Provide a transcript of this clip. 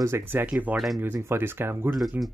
Exactly what I'm using for this kind of good looking.